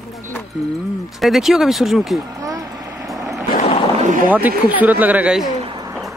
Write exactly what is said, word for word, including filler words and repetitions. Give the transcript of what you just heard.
हम्म देखिए कभी सूरजमुखी, बहुत ही खूबसूरत लग रहा है गाइस।